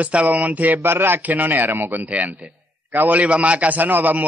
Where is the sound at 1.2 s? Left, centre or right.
Right.